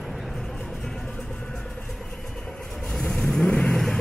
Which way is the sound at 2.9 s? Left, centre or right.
Centre.